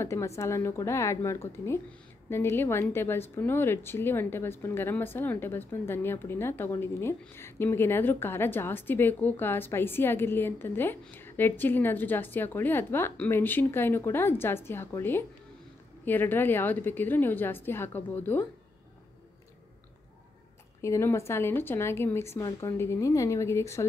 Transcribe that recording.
ಮತ್ತು ಮಸಾಲನ್ನು ಕೂಡ ಆ್ಯಡ್ ಮಾಡ್ಕೋತೀನಿ. ನಾನಿಲ್ಲಿ 1 table spoon red chilli, 1 table spoon garam masala, 1 table spoon ಧನಿಯಾ ಪುಡಿನ ತೊಗೊಂಡಿದ್ದೀನಿ. ನಿಮಗೇನಾದರೂ ಖಾರ ಜಾಸ್ತಿ ಬೇಕು, ಸ್ಪೈಸಿ ಆಗಿರಲಿ ಅಂತಂದರೆ ರೆಡ್ ಚಿಲ್ಲಿನಾದರೂ ಜಾಸ್ತಿ ಹಾಕ್ಕೊಳ್ಳಿ, ಅಥವಾ ಮೆಣಸಿನ್ಕಾಯಿನೂ ಕೂಡ ಜಾಸ್ತಿ ಹಾಕ್ಕೊಳ್ಳಿ. ಎರಡರಲ್ಲಿ ಯಾವುದು ಬೇಕಿದ್ದರೂ ನೀವು ಜಾಸ್ತಿ ಹಾಕೋಬೋದು. ಇದನ್ನು ಮಸಾಲೆನೂ ಚೆನ್ನಾಗಿ ಮಿಕ್ಸ್ ಮಾಡ್ಕೊಂಡಿದ್ದೀನಿ. ನಾನಿವಾಗ ಇದಕ್ಕೆ ಸ್ವಲ್ಪ